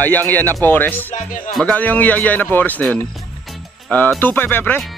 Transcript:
Yang yan na forest. Magkano yung yang yan na forest na yun? 2.5 pre?